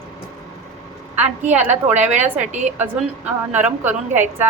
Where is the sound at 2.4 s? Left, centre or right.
Right.